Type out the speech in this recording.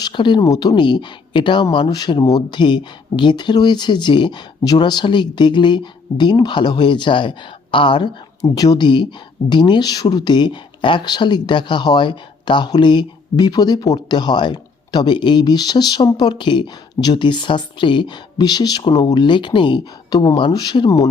সংস্কারের মতনই এটা মানুষের মধ্যে গেঁথে রয়েছে যে জোড়া শালিক দেখলে দিন ভালো হয়ে যায়, আর যদি দিনের শুরুতে এক শালিক দেখা হয় তাহলে বিপদে পড়তে হয়। তবে এই বিশ্বাস সম্পর্কে জ্যোতিষশাস্ত্রে বিশেষ কোনো উল্লেখ নেই, তবু মানুষের মনে।